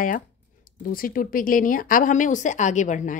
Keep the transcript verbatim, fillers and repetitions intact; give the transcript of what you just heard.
आया, दूसरी टूथपिक लेनी है। अब हमें उससे आगे बढ़ना है।